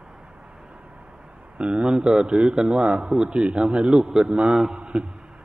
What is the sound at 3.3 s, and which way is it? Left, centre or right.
Speech, right.